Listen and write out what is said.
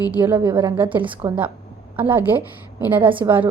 వీడియోలో వివరంగా తెలుసుకుందాం. అలాగే మీనరాశి వారు.